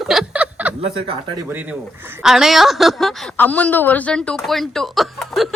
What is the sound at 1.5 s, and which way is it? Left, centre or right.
A woman's voice, centre.